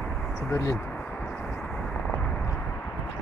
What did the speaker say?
Zu Berlin.